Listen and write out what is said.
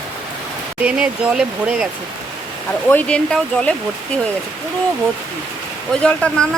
ড্রেনে জলে ভরে গেছে, আর ওই ড্রেনটাও জলে ভর্তি হয়ে গেছে, পুরো ভর্তি। ওই জলটা নানা।